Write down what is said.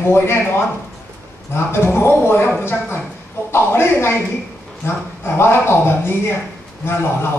โวยแน่นอน นะครับแต่ผมว่าโวยนะผมเป็นช่างแต่งบอกต่อมาได้ยังไงอย่างนี้นะแต่ว่าถ้าต่อแบบนี้เนี่ยงานหล่อเรา